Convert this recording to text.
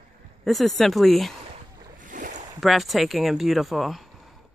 This is simply breathtaking and beautiful.